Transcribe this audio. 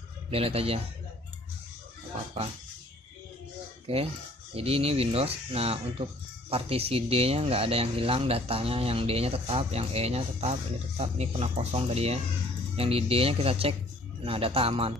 Delete aja, apa-apa. Oke, jadi ini Windows. Nah, untuk partisi D nya nggak ada yang hilang datanya, yang D nya tetap, yang E nya tetap, ini tetap, ini karena kosong tadi ya. Yang di D nya kita cek, nah data aman.